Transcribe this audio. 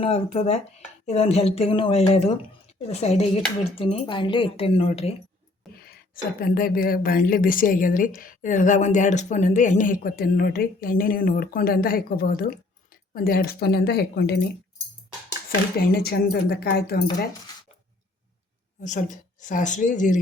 ಆಗ್ತದೆ. ಇದೊಂದು ಹೆಲ್ತಿಗೂ ಒಳ್ಳೆಯದು. ಇದು ಸೈಡಿಗೆ ಇಟ್ಬಿಡ್ತೀನಿ. ಬಾಣಲಿ ಇಟ್ಟೇನಿ ನೋಡಿರಿ. ಸ್ವಲ್ಪ ಅಂದ ಬಾಣಲಿ ಬಿಸಿ ಆಗ್ಯದ ರೀ. ಇದ್ರದಾಗ ಒಂದು 2 ಸ್ಪೂನ್ ಅಂದು ಎಣ್ಣೆ ಹಾಕ್ಕೊತೀನಿ ನೋಡಿರಿ. ಎಣ್ಣೆ ನೀವು ನೋಡ್ಕೊಂಡು ಅಂದ ಹಾಕ್ಕೊಬೋದು. ಒಂದು 2 ಸ್ಪೂನ್ ಅಂದ ಹಾಕ್ಕೊಂಡೀನಿ. ಸ್ವಲ್ಪ ಎಣ್ಣೆ ಚಂದ ಅಂದ ಕಾಯ್ತು ಅಂದ್ರೆ ಒಂದು ಸ್ವಲ್ಪ ಸಾಸ್ವೆ, ಜೀರಿಗೆ.